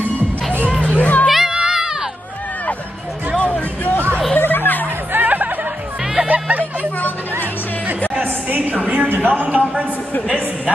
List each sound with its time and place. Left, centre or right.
0.7 s music: left
0.9 s music: left
1.2 s music: centre
1.5 s music: centre
3.3 s music: left
4.4 s music: left
5.1 s music: right
8.2 s a sound: right
8.6 s a sound: right
8.9 s music: right
9.3 s a sound: right